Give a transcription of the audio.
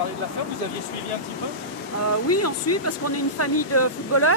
Parler de l'affaire, vous aviez suivi un petit peu? Oui, on suit parce qu'on est une famille de footballeurs.